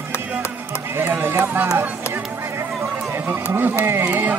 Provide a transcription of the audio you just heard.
Ella le llama, es un cruce y ella.